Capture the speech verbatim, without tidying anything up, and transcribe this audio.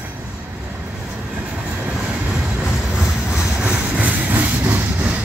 (no speech)